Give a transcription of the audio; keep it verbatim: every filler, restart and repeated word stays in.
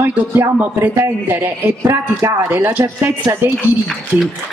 Noi dobbiamo pretendere e praticare la certezza dei diritti.